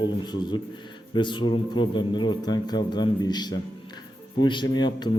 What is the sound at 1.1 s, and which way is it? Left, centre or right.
A man's voice, centre.